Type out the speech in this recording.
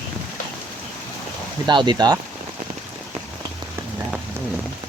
May tao dito? Wala. Ayun.